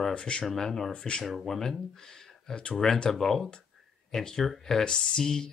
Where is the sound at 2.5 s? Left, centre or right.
Left.